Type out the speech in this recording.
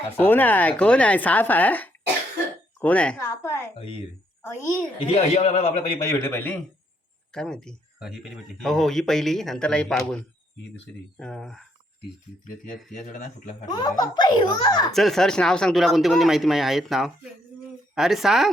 कोण आहे? कोण आहे? साफ आहे? कोण आहे? साप आहे. अहिर. अहिर. ही आपल्या पहिली पहिली भेटली पहिली. काय माहिती. हा, ही पहिली भेटली. हो, ही पहिली, नंतर ही पागून. ही दुसरी. हा. तिच्या जोडा नाही फुटला फाटला. पप्पा, ही बघा. चल सर्च, नाव सांग तुला कोणती कोणती माहिती माहिती आहेत नाव. अरे सांग.